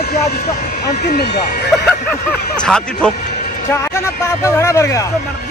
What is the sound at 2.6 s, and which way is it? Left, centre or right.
Speech, centre.